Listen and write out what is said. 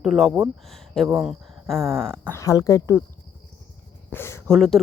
একটু লবণ এবং হালকা একটু হলুদের।